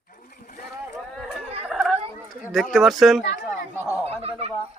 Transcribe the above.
দেখতে পাচ্ছেন।